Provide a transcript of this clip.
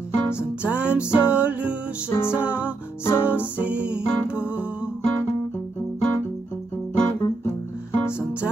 Sometimes solutions are so simple. Sometimes.